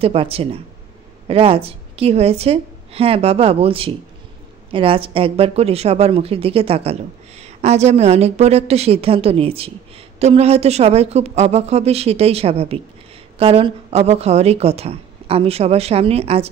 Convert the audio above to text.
পারছে না। রাজ, কি হয়েছে? হ্যাঁ বাবা, বলছি। রাজ একবার করে সবার মুখের দিকে তাকালো। আজ আমি অনেক বড় একটা সিদ্ধান্ত নিয়েছি। তোমরা হয়তো সবাই খুব অবাক হবে, সেটাই স্বাভাবিক, কারণ অবাক হওয়ারই কথা। আমি সবার সামনে আজ